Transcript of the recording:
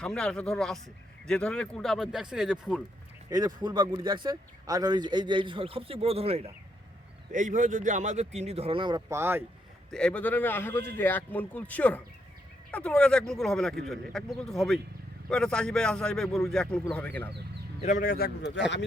সামনে আরেকটা ধরন আছে, যে ধরনের কুলটা আপনার দেখছেন, এই যে ফুল, এই যে ফুল বা গুড়ি দেখছেন, আর এই যে সবচেয়ে বড় ধরনের এটা। এইভাবে যদি আমাদের তিনটি ধরন আমরা পাই, তো এইবার ধরে আমি আশা করছি যে এক মন কুল শিওর হবে। এত বড় গাছ এক মন কুল হবে না কি জন্য? এক মন কুল তো হবেই। ও একটা চাষি ভাই আসে, চাষি ভাই বলুক যে এক মন কুল হবে কিনা হবে, এটা আমার কাছে এক মন কুল হবে। আমি।